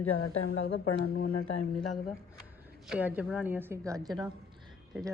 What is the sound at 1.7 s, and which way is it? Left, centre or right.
Speech, centre.